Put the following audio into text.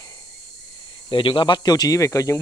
Để chúng ta bắt tiêu chí về những.